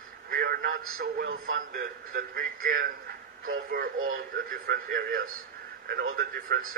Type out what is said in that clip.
We are not so well funded that we can cover all the different areas and all the different